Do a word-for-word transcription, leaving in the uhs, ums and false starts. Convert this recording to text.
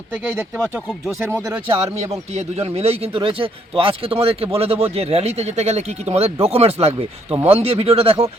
প্রত্যেকেই দেখতে পাচ্ছ খুব জোশের মধ্যে রয়েছে, আর্মি এবং টিএ দুজন মিলেই কিন্তু রয়েছে। তো আজকে তোমাদেরকে বলে দেবো যে র্যালিতে যেতে গেলে কি কি তোমাদের ডকুমেন্টস লাগবে। তো মন দিয়ে ভিডিওটা দেখো।